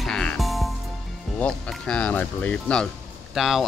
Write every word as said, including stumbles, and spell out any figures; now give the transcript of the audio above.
Loch Akan, I believe. No, Dow.